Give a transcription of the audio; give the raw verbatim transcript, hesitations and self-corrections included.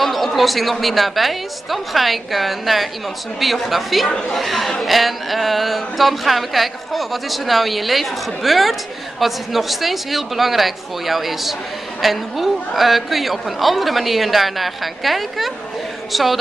De oplossing nog niet nabij is, dan ga ik uh, naar iemand zijn biografie. En uh, dan gaan we kijken, goh, wat is er nou in je leven gebeurd wat nog steeds heel belangrijk voor jou is. En hoe uh, kun je op een andere manier daarnaar gaan kijken, zodat